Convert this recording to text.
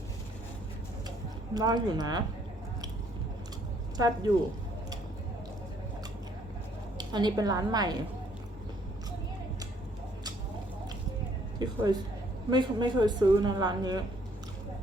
ได้อยู่นะ แซ่บอยู่ อันนี้เป็นร้านใหม่ ที่เคยไม่เคยซื้อนะร้านนี้